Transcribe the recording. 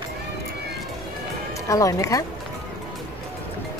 อร่อยไหมคะ?